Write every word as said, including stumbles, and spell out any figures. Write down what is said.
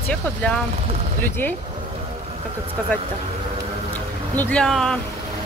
Аптеку для людей, как это сказать-то? Ну, для...